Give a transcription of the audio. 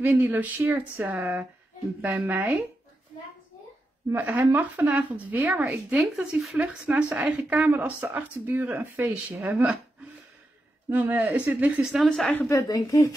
Windy logeert bij mij. Maar hij mag vanavond weer, maar ik denk dat hij vlucht naar zijn eigen kamer als de achterburen een feestje hebben. Dan ligt hij snel in zijn eigen bed, denk ik.